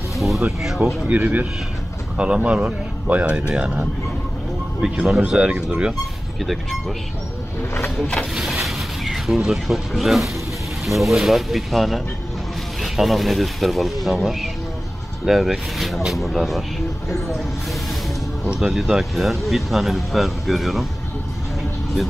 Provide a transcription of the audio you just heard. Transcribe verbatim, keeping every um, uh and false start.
Burada çok iri bir kalamar var. Bayağı iri yani. Hani bir kilonun üzeri gibi duruyor. İki de küçük var. Şurada çok güzel mırmırlar. Bir tane şanam ne dedikleri balıktan var. Levrek, yine mırmırlar var. Burada lidakiler. Bir tane lüfer görüyorum.